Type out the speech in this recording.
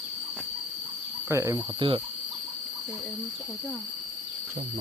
Koj yuav ev mus qhov twg?